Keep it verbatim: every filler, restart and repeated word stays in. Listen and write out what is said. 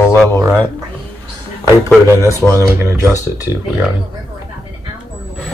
Level, right? I can put it in this one and then we can adjust it too if we got to.